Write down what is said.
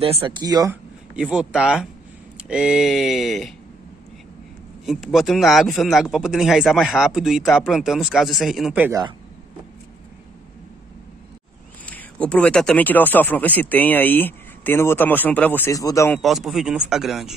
Dessa aqui, ó, e vou tá botando na água, enfiando na água para poder enraizar mais rápido e tá plantando os casos isso aí não pegar. Vou aproveitar também e tirar o sofrão, ver se tem aí. Tem, não vou estar mostrando pra vocês, vou dar um pausa pro vídeo não ficar grande.